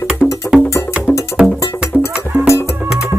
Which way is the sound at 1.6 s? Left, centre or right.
Left.